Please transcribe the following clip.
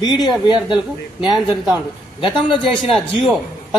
బీడీ అభ్యర్థులకు న్యాయం జరుగుతూ ఉంది. గతంలో చేసిన జియో